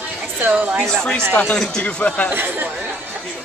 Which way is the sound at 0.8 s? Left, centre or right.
Centre.